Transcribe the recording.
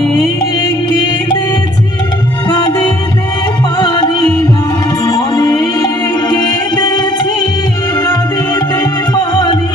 কেঁদেছি কাঁদিতে পারি না, অনেক কেঁদেছি কাঁদিতে পারি।